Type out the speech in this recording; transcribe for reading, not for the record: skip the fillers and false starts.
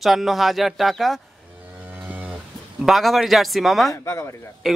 55,000 টাকা। বাঘাবাড়ি জার্সি মামা। হ্যাঁ, বাঘাবাড়ি।